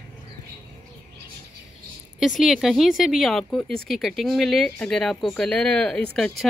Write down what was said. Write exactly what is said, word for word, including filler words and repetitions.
इसलिए कहीं से भी आपको इसकी कटिंग मिले, अगर आपको कलर इसका अच्छा।